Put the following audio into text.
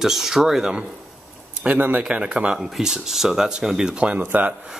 Destroy them, and then they kind of come out in pieces. So that's going to be the plan with that.